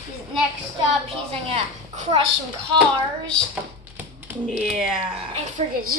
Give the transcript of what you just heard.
Next up, he's gonna crush some cars. Yeah. And for